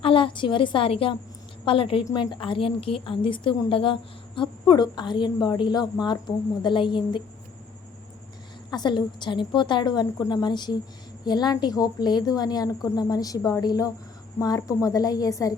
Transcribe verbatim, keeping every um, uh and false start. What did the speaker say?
అలా చివరిసారిగా వాళ్ళ ట్రీట్మెంట్ ఆర్యన్కి అందిస్తూ ఉండగా అప్పుడు ఆర్యన్ బాడీలో మార్పు మొదలయ్యింది. అసలు చనిపోతాడు అనుకున్న మనిషి, ఎలాంటి హోప్ లేదు అని అనుకున్న మనిషి బాడీలో మార్పు మొదలయ్యేసరికి.